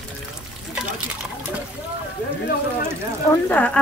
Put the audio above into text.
Onu da.